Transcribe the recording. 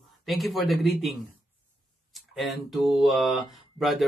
Thank you for the greeting. And to Brother